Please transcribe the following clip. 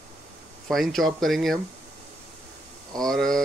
Fine chop करेंगे हम। और